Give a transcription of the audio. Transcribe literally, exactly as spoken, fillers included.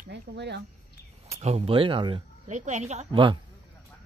Đấy, có với được không? Không với nào được. Lấy quen đi cho. Vâng.